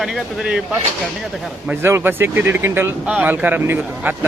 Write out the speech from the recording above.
निघत तरी 5 निघत खराब. म्हणजे जवळपास 1 ते 1.5 क्विंटल माल खराब निघतो आता.